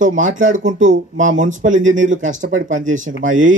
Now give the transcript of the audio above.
మాట్లాడుకుంటూ మా మున్సిపల్ ఇంజనీర్లు కష్టపడి పనిచేసిండ్రు. మా ఏ.